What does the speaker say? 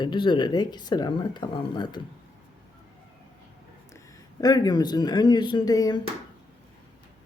Düz örerek sıramı tamamladım. Örgümüzün ön yüzündeyim.